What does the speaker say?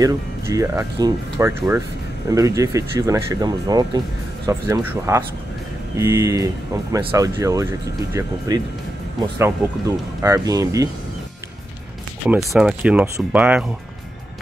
Primeiro dia aqui em Fort Worth, primeiro dia efetivo, né? Chegamos ontem, só fizemos churrasco e vamos começar o dia hoje aqui, que o dia é comprido. Mostrar um pouco do Airbnb. Começando aqui o nosso bairro.